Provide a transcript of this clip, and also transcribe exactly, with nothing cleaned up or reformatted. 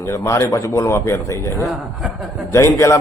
એટલે મારે પાછું બોલવામાં ફેર થઈ જાય છે. જૈન પેલા.